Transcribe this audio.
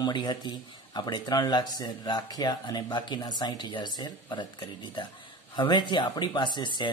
મળી હતી. આપણે 3 લાખ શેર રાખ્યા અને બાકીના 60,000 શેર પરત કરી દીધા. હવેથી આપણી પાસે શેર